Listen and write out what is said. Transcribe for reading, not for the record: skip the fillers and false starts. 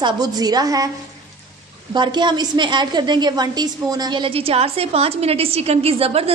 साबुत ज़ीरा है, भर के हम इसमें ऐड कर देंगे 1 टीस्पून। ये लीजिए 4 से 5 मिनट इस चिकन की ज़बरदस्त।